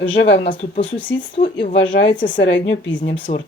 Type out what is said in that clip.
Живе в нас тут по сусідству і вважається середньопізнім сортом.